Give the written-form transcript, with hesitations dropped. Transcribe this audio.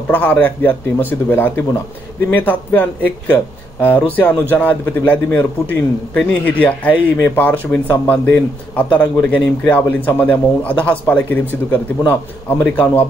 ප්‍රහාරයක් දියත් වීම සිදු වෙලා තිබුණා. ඉතින් මේ තත්ත්වයන් එක්ක රුසියානු ජනාධිපති ව්ලාදිමිර් පුටින් පෙනී හිටියා. ඇයි මේ පාර්ශවීන් සම්බන්ධයෙන් අත්අඩංගුවට ගැනීම ක්‍රියාවලින් සම්බන්ධයෙන් මොවුන් අදහස් පළ කිරීම සිදු කර තිබුණා. ඇමරිකානු.